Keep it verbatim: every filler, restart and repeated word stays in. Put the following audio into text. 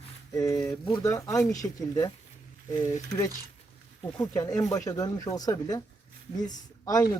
E, burada aynı şekilde e, süreç hukuken en başa dönmüş olsa bile biz aynı